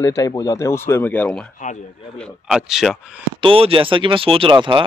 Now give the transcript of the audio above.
Type हो जाते हैं, उस वे में कह रहा हूँ मैं। हाँ जी, हाँ जी, अवेलेबल। अच्छा, तो जैसा कि मैं सोच रहा था।